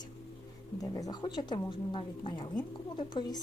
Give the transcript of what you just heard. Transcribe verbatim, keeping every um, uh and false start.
Де ви захочете, можна навіть на ялинку буде повісити.